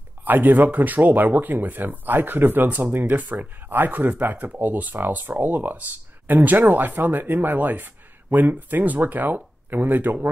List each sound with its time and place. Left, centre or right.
0.2 s speech: right